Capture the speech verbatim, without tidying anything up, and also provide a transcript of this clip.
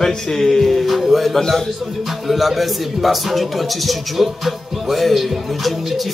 C'est... Ouais, le, lab, le label c'est Bassondji vingt Studio. Ouais, le diminutif.